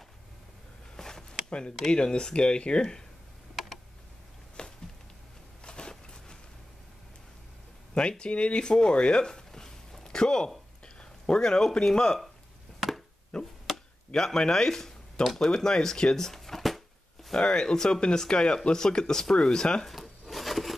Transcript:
Find a date on this guy here. 1984, yep. Cool. We're going to open him up. Nope. Got my knife. Don't play with knives, kids. All right, let's open this guy up. Let's look at the sprues, huh?